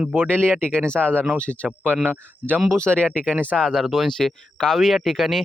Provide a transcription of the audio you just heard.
बोडेली या ठिकाणी 6956, जंबूसर या ठिकाणी 6200, कावी या ठिकाणी.